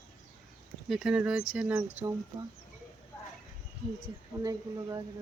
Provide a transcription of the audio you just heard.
এখানে রয়েছে নাগচম্পা, অনেকগুলো গাছ।